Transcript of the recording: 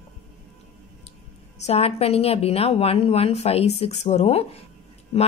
So add பண்ணிங்க அப்படின்னா 1156 வரும்.